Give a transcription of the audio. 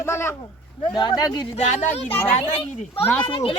દાદાગીરી, દાદાગીરી, દાદાગીરી. ના છોડું.